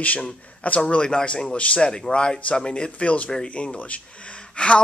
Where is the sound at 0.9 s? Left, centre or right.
Left.